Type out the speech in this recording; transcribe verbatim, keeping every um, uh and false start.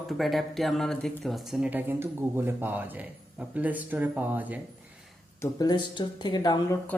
Octapad অ্যাপটি আপনারা দেখতে পাচ্ছেন, এটা কিন্তু গুগলে পাওয়া যায় বা প্লে স্টোরে পাওয়া যায়। তো প্লে স্টোর থেকে ডাউনলোড করা।